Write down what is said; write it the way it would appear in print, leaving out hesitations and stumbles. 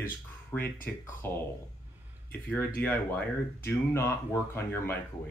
Is critical. If you're a DIYer, do not work on your microwave.